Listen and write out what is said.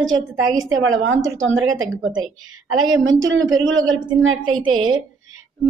చేత తాగిస్తే వాళ్ళ వాంతులు తొందరగా తగ్గిపోతాయి. అలాగే మెంతులను పెరుగులో కలిపి తిన్నట్లయితే.